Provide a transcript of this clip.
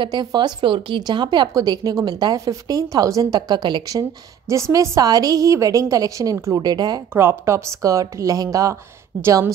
करते हैं first floor की, जहां पे आपको देखने को मिलता है 15,000 तक का कलेक्शन, जिसमें सारी ही wedding collection included है। Crop top, skirt, lehenga, jump.